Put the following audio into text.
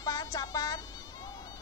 Pan, capan.